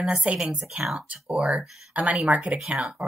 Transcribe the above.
a savings account or a money market account.